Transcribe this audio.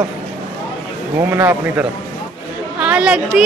घूमना अपनी तरफ। हाँ लगती।